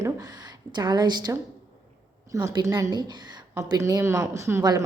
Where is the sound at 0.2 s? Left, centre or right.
Right.